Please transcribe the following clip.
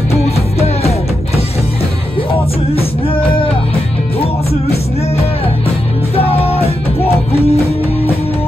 Pustkę. Oczyść mnie, daj pokój.